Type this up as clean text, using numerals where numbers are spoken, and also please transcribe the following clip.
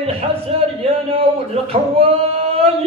Lḥasan yanaw lqewwa.